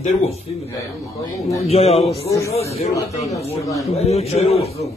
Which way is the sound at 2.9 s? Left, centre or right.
Centre.